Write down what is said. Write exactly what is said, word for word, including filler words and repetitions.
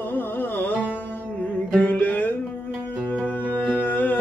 Güle.